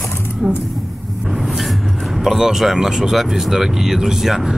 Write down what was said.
Продолжаем нашу запись, дорогие друзья.